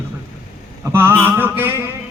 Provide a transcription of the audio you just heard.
അപ്പൊ അതൊക്കെ.